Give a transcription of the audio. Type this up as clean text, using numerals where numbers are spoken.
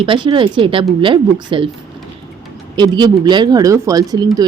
এই পাশে রয়েছে এটা বুবলার বুক সেলফ। এদিকে বুবলার ঘরেও ফল সিলিং তৈরি।